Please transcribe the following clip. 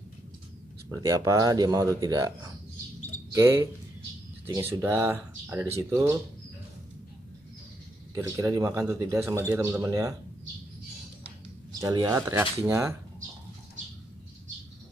Seperti apa, dia mau atau tidak. Oke, cacingnya sudah ada di situ. Kira-kira dimakan atau tidak sama dia teman-teman ya. Kita lihat reaksinya.